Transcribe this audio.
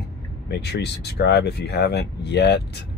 Make sure you subscribe if you haven't yet.